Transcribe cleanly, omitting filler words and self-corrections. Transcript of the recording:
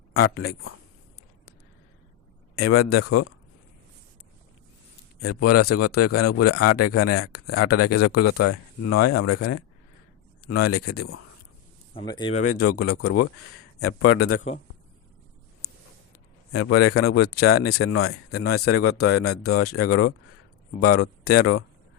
8 লিখব। এবার দেখো, এরপর আছে কত? এখানে উপরে 8, এখানে 1, 8 আর 1 যোগ করে কত হয়? 9। আমরা এখানে 9 লিখে দেব। আমরা এইভাবে যোগগুলো করব। এরপরটা দেখো, এরপর এখানে উপরে 4, নিচে 9, 9 4 কত হয়? 9, 10, 11, 12, 13।